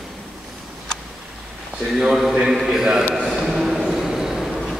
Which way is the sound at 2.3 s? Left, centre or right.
Centre.